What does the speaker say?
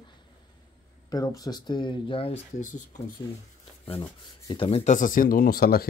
Pero pues ya eso es con su... Bueno, y también estás haciendo unos.